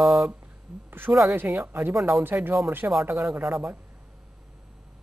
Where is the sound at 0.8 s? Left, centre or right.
Right.